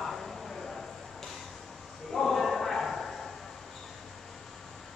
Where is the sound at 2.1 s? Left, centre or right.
Centre.